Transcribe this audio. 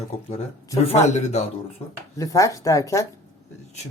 Çinekopları. Lüferleri daha doğrusu. Lüfer derken?